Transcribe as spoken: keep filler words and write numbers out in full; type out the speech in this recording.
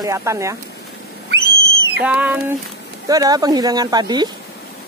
Kelihatan ya. Dan itu adalah penggilingan padi.